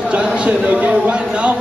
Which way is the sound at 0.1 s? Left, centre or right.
Right.